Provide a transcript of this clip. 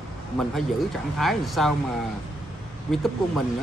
Mình phải giữ trạng thái làm sao mà YouTube của mình.